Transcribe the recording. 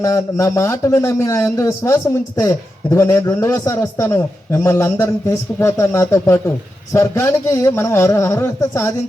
నా మాటలు నమ్మి నా యందు విశ్వాసం ఉంచితే, ఇదిగో నేను రెండవసారి వస్తాను, మిమ్మల్ని అందరిని తీసుకుపోతాను నాతో పాటు స్వర్గానికి. మనం అర్హత.